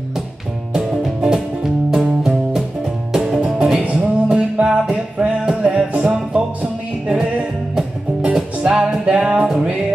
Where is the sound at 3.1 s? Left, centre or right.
Centre.